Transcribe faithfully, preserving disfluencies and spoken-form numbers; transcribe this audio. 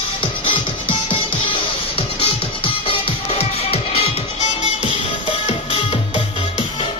(no speech)